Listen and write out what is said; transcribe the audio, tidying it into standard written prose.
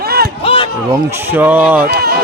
এবং শট।